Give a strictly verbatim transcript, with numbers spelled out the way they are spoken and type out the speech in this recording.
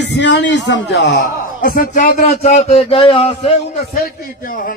सियाणी समझा। असां चादरां चाहते गए हासे उंदे सिर कीतियां।